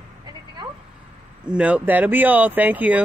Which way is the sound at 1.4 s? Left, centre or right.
Centre.